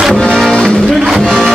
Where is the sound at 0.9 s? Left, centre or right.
Centre.